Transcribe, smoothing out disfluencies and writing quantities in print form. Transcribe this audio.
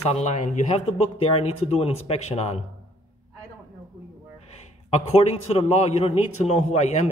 Online. You have the book there I need to do an inspection on. I don't know who you are. According to the law, you don't need to know who I am.